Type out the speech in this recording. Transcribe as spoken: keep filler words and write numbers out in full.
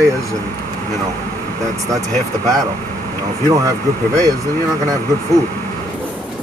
And you know, that's that's half the battle. You know, if you don't have good purveyors, then you're not gonna have good food.